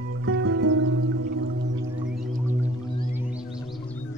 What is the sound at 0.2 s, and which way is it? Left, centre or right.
Music, right.